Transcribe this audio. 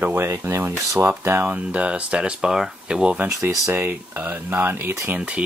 Away, and then when you swap down the status bar, it will eventually say non-AT&T.